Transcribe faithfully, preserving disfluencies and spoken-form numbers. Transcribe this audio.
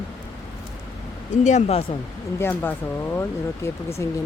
인디안 바손, 인디안 바손 이렇게 예쁘게 생긴.